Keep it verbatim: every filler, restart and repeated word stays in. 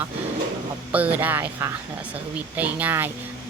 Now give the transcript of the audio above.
Hopper ได้ค่ะ service ได้ง่าย